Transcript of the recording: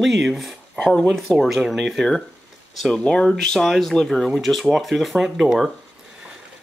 Leave hardwood floors underneath here. So large size living room. We just walked through the front door.